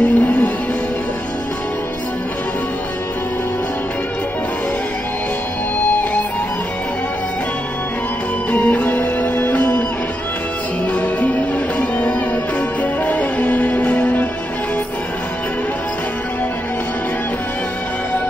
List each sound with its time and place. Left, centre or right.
0.0 s music: left
8.5 s music: left
11.0 s music: left
13.0 s music: left